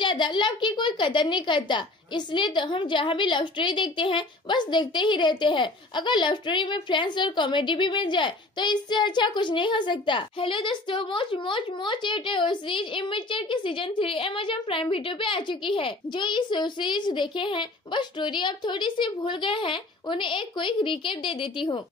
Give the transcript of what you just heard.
ज्यादा लव की कोई कदर नहीं करता, इसलिए तो हम जहाँ भी लव स्टोरी देखते हैं बस देखते ही रहते हैं। अगर लव स्टोरी में फ्रेंड्स और कॉमेडी भी मिल जाए तो इससे अच्छा कुछ नहीं हो सकता। हेलो दोस्तों, मोच मोच मोच वेब सीरीज इमेच्योर की season 3 Amazon prime video पे आ चुकी है। जो इस वेब सीरीज देखे हैं बस स्टोरी अब थोड़ी सी भूल गए हैं, उन्हें एक क्विक रिकेप दे देती हूँ।